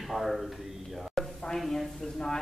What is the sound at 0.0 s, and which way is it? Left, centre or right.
A man's voice, centre.